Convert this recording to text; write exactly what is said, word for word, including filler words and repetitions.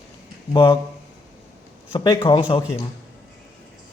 บอกสเปคของเสาเข็ม